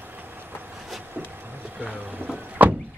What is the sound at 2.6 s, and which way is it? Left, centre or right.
Vehicle, right.